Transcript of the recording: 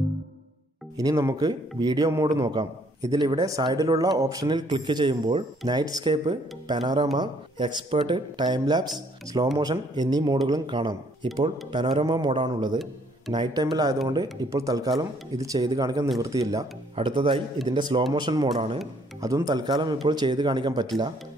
ഇനി നമുക്ക് video mode നോക്കാം. ഇതിലിവിടെ സൈഡിലുള്ള ഓപ്ഷനിൽ ക്ലിക്ക് ചെയ്യുമ്പോൾ nightscape, panorama, expert, time lapse, slow motion എന്നീ മോഡുകളും കാണാം. ഇപ്പോൾ പനോരമ മോഡാണുള്ളത്. നൈറ്റ് ടൈമിലായതുകൊണ്ട് ഇപ്പോൾ തൽക്കാലം ഇത് ചെയ്ത് കാണിക്കാൻ നിവൃത്തിയില്ല. അടുത്തതായി ഇതിന്റെ സ്ലോ മോഷൻ മോഡാണ്. അതും തൽക്കാലം ഇപ്പോൾ ചെയ്ത് കാണിക്കാൻ പറ്റില്ല.